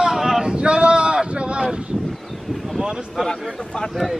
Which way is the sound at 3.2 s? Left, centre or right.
Centre.